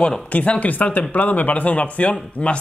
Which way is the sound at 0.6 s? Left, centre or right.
Left.